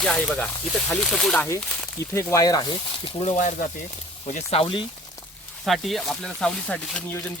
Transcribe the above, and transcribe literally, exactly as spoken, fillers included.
जे आहे बघा, इथं खाली सपोर्ट आहे, इथे एक वायर आहे, ती पूर्ण वायर जाते. म्हणजे सावलीसाठी आपल्याला सावलीसाठीचं नियोजन.